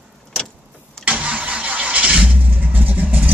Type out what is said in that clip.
(no speech)